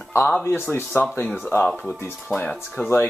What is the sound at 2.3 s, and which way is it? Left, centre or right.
Speech, centre.